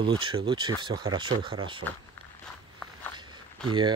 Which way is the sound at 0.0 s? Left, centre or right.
Centre.